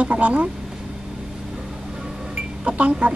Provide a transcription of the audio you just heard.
Programmer. Tekan.